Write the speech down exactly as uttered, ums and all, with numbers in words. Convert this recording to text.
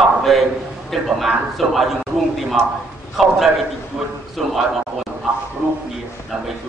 វែងទាំងប្រមាណ សូមឲ្យយើងរួមគ្នាមកខុសត្រូវអីតិចតួច សូមឲ្យបងប្អូនទាំងអស់រួមគ្នាដើម្បីធ្វើ។